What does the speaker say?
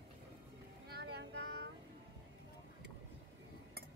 你要凉糕。